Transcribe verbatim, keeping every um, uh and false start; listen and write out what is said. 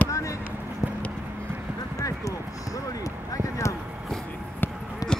Perfetto, quello lì, dai che andiamo.